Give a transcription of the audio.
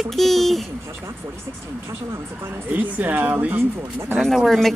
Mickey. Hey, Sally. I don't know where Mickey.